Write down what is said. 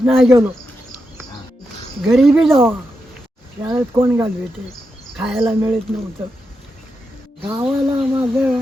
नाही गेलो. गरिबी जावा, शाळेत कोण घालवे, ते खायला मिळत नव्हतं गावाला माझं.